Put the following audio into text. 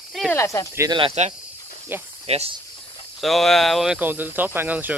Trine Leifsheim. Trine Leifsheim. Yes. Yes. So when we come to the top, I'm gonna show.